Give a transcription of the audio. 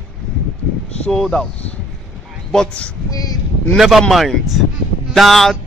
Sold out. But never mind. That.